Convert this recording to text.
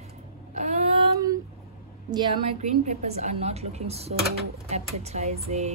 Yeah, my green peppers are not looking so appetizing.